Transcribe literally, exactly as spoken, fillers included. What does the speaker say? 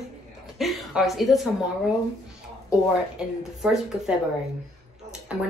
All right, it's either tomorrow or in the first week of February. I'm gonna